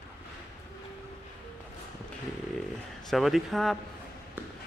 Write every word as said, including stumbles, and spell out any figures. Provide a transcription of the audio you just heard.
โอเค สวัสดีครับ.